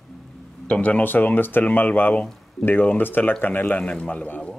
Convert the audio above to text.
Entonces no sé dónde está el malvado. Digo, ¿dónde está la canela en el malvado?